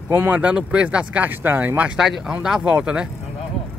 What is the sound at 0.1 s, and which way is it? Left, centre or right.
Speech, right.